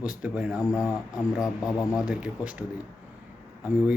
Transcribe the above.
বুঝতে পারি না, আমরা আমরা বাবা মাদেরকে কষ্ট দিই। আমি ওই।